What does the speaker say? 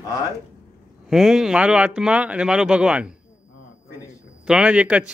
I, હું, મારો આત્મા અને મારો ભગવાન. Finish. ત્રણ જ એક જ.